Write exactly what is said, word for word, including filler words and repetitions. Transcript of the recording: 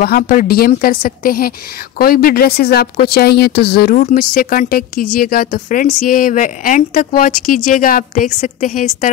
वहाँ पर D M कर सकते हैं। कोई भी ड्रेसेस आपको चाहिए तो ज़रूर मुझसे कांटेक्ट कीजिएगा। तो फ्रेंड्स, ये एंड तक वॉच कीजिएगा। आप देख सकते हैं इस तरह।